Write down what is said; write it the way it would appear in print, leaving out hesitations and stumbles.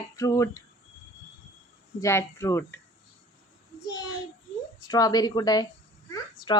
Fruit, jackfruit. Strawberry कुठे आहे?